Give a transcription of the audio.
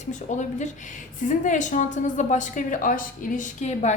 Olabilir. Sizin de yaşantınızda başka bir aşk, ilişki, belki